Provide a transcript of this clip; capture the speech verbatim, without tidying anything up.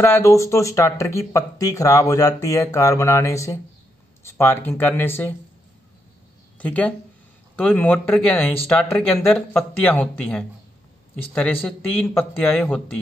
है दोस्तों, स्टार्टर की पत्ती खराब हो जाती है कार बनाने से, स्पार्किंग करने से, ठीक है। तो मोटर के नहीं, स्टार्टर के अंदर पत्तियां होती हैं, इस तरह से तीन पत्तियां ये होती।